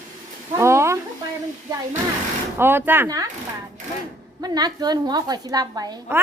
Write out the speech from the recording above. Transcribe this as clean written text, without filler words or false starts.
พอ อ๋อ หนีบเข้าไปมันใหญ่มาก อ๋อจ้ะ มันหนักบาดมันหนักเกินหัวข่อยสิรับไหว